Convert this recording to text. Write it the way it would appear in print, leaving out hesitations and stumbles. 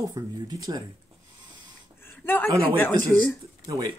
From your declutter. No, I gave that one to you. No, wait.